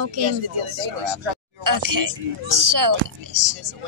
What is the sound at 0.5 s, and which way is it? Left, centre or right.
Speech, right.